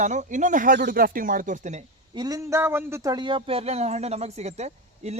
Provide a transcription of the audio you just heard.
ನಾನು ಇನ್ನೊಂದು hardwood grafting ಮಾಡಿ ತೋರಿಸ್ತೇನೆ. ಇಲ್ಲಿಂದ ಒಂದು ತಳಿಯ ಪೇರ್ಲೆ ಹಣ್ಣು ನಮಗೆ ಸಿಗುತ್ತೆ. ಇಲ್ಲಿ.